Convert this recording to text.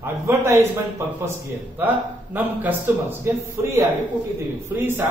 Advertisement ಪರ್ಪಸ್ಗೆ ಅಂತ ನಮ್ಮ ಕಸ್ಟಮರ್ಸ್ಗೆ free ಆಗಿ ಕೊಟ್ಟಿದ್ದೀವಿ, ಫ್ರೀ.